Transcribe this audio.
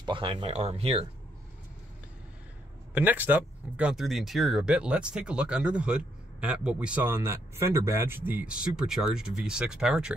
Behind my arm here. But next up, we've gone through the interior a bit. Let's take a look under the hood at what we saw on that fender badge, the supercharged V6 powertrain.